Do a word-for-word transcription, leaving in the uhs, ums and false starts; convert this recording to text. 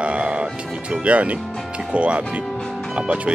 Kivutio gani kiko wapi ambacho.